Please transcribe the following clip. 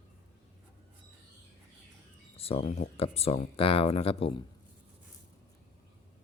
26 กับ 29 นะครับผม